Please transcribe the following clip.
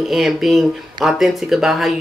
And being authentic about how you